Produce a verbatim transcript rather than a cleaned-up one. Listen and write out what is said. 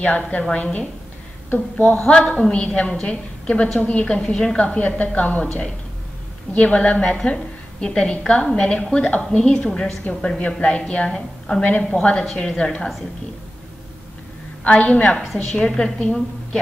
याद करवाएंगे तो बहुत उम्मीद है मुझे कि बच्चों की ये कन्फ्यूजन काफ़ी हद तक कम हो जाएगी। ये वाला मेथड, ये तरीका मैंने खुद अपने ही स्टूडेंट्स के ऊपर भी अप्लाई किया है और मैंने बहुत अच्छे रिजल्ट हासिल किए। आइए मैं आपके साथ शेयर करती हूँ कि।